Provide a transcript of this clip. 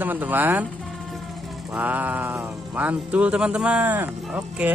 Teman-teman. Wow, mantul teman-teman. Oke.